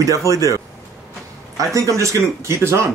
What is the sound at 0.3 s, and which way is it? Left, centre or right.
Speech, right.